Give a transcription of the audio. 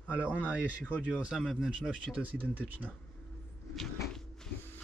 Ale ona, jeśli chodzi o same wnętrzności, to jest identyczna.